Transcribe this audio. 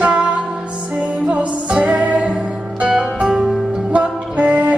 Sem você.